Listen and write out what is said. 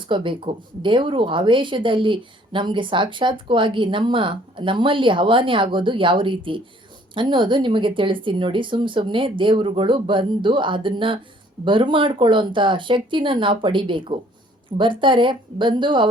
ತಿಳಿಸ್ಕೋಬೇಕು. ದೇವರು ಆವೇಶದಲ್ಲಿ ನಮಗೆ ಸಾಕ್ಷಾತ್ಕವಾಗಿ ನಮ್ಮಲ್ಲಿ ಹವಾನೆ ಆಗೋದು ಯಾವ ರೀತಿ ಅನ್ನೋದು ನಿಮಗೆ ತಿಳಿಸ್ತೀನಿ ನೋಡಿ. ಸುಮ್ಮನೆ ದೇವರುಗಳು ಬಂದು ಅದನ್ನು ಬರಮಾಡ್ಕೊಳ್ಳೋಂಥ ಶಕ್ತಿನ ನಾವು ಪಡಿಬೇಕು. ಬರ್ತಾರೆ, ಬಂದು.